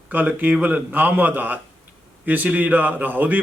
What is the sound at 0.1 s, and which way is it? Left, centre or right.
A man's voice, right.